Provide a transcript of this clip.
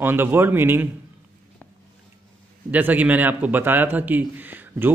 On the word meaning, जैसा कि मैंने आपको बताया था कि जो